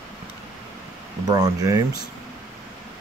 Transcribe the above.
LeBron James.